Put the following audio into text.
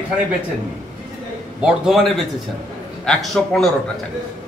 এখানে বেচেননি, বর্ধমানে বেচেছেন 115টা চাকরি।